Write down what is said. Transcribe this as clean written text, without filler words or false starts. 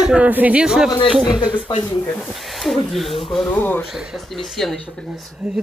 Единственное, свинка господинка. Ой, хорошая. Сейчас тебе сено еще принесу.